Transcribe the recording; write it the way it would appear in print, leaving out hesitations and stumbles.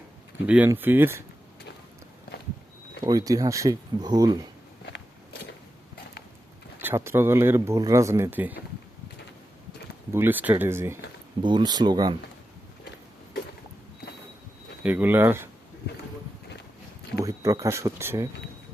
বিএনপির ঐতিহাসিক ভুল, ছাত্রদলের ভুল রাজনীতি, ভুল স্ট্র্যাটেজি, ভুল স্লোগান, এগুলার বহিঃপ্রকাশ হচ্ছে।